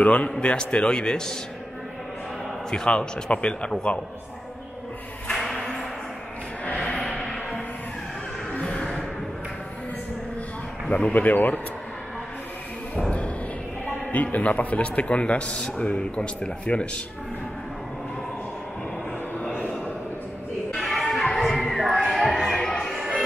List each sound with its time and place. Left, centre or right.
0.0 s a man's voice: left
2.7 s a man's voice: centre
5.3 s a sound: centre
8.5 s music: left
10.9 s speech: centre
11.1 s speech: left
14.1 s a man's voice: left
19.4 s vehicle: left
20.7 s music: centre
22.1 s a sound: centre
22.8 s music: centre